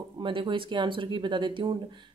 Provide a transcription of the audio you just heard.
मैं देखो इसके आंसर की बता देती हूँ।